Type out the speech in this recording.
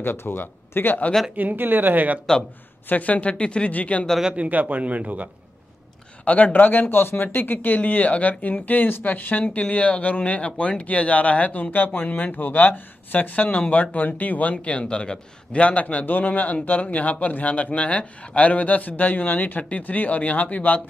होगा, ठीक है। अगर इनके लिए रहेगा तब सेक्शन 33G के अंतर्गत इनका अपॉइंटमेंट होगा। अगर drug and cosmetic के लिए अगर इनके इंस्पेक्शन के लिए अगर उन्हें अपॉइंट किया जा रहा है तो उनका अपॉइंटमेंट होगा सेक्शन नंबर 21 के अंतर्गत। ध्यान रखना है, दोनों में अंतर यहाँ पर ध्यान रखना है। आयुर्वेदा सिद्धा यूनानी 33 और यहाँ पे बात।